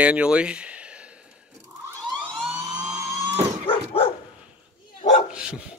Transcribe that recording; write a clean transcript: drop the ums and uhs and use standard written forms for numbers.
Manually.